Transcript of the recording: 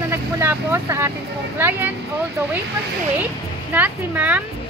Na nagmula po sa ating pong client all the way from Kuwait na si Ma'am.